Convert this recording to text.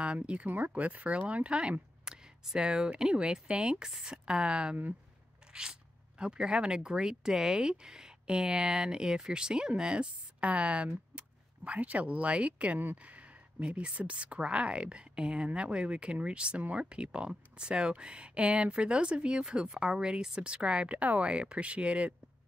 you can work with for a long time. So anyway, thanks. Hope you're having a great day. And if you're seeing this, why don't you like and maybe subscribe, and that way we can reach some more people. So, and for those of you who've already subscribed, oh, I appreciate it.